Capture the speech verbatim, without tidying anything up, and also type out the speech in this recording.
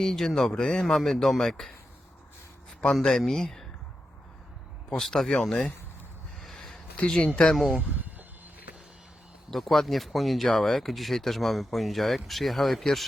I dzień dobry, mamy domek w pandemii postawiony. Tydzień temu, dokładnie w poniedziałek, dzisiaj też mamy poniedziałek, przyjechały pierwsze